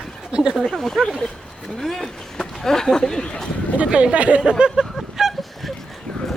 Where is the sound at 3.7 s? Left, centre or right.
Right.